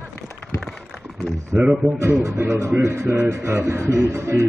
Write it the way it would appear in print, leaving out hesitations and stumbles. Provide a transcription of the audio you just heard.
0 punktów w rozgrywce, czas 30.